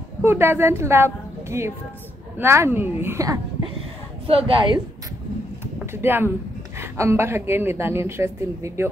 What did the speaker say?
Who doesn't love gifts? Nani? So guys, today I'm back again with an interesting video.